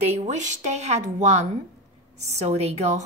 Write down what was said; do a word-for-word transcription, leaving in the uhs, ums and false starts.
They wish they had won, so they go.